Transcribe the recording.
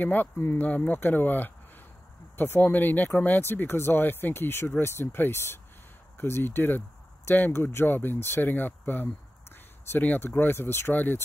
Him up, and I'm not going to perform any necromancy because I think he should rest in peace, because he did a damn good job in setting up the growth of Australia.